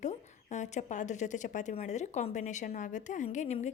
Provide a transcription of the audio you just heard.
ಅದ್ರ ಜೊತೆ ಚಪಾತಿ ಮಾಡಿದರೆ ಕಾಂಬಿನೇಷನ್ ಆಗುತ್ತೆ. ಹಾಗೆ ನಿಮಗೆ.